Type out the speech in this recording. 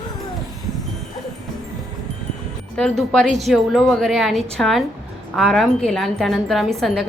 तर दुपारी जेवलो वगैरे आणि छान आराम केला आणि त्यानंतर आम्ही संध्याकाळी.